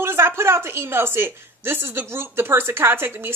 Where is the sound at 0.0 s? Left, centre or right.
Right.